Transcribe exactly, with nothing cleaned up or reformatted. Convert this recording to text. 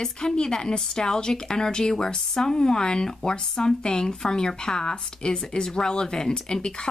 This can be that nostalgic energy where someone or something from your past is, is relevant, and because